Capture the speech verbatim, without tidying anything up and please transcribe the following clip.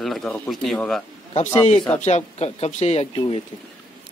करो, कुछ नहीं होगा। कब से ये कब से आप कब से एक्टिव हुए थे?